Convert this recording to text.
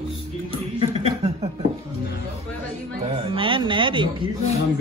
Magnetic.